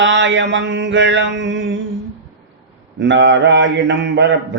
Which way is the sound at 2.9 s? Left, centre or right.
Right.